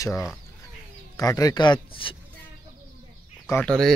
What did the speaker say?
আচ্ছা, কাঠের কাজ, কাটারে।